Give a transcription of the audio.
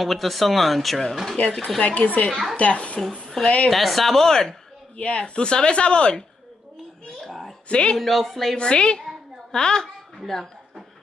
With the cilantro. Yes, because that gives it depth and flavor. That's sabor. Yes. ¿Tú sabes sabor? Oh my God. ¿Sí? You know flavor? ¿Sí? ¿Ah? No.